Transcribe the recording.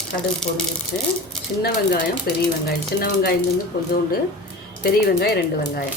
கடுகு பொரிஞ்சிருச்சு. சின்ன வெங்காயம், பெரிய வெங்காயம். சின்ன வெங்காயம் வந்து கொஞ்சோண்டு, பெரிய வெங்காயம் 2 வெங்காயம்.